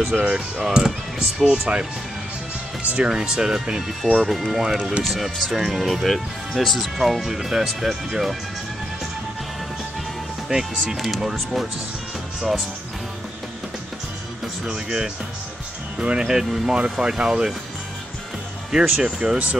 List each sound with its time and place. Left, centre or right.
0.1 s speech: right
0.7 s speech: centre
3.0 s speech: centre
10.5 s speech: centre
14.6 s speech: centre
16.4 s speech: centre
17.0 s speech: centre
18.7 s speech: centre